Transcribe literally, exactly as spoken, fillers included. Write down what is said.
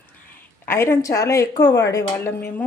Iron చాలా ఎక్కువ వాడేవాళ్ళం మేము.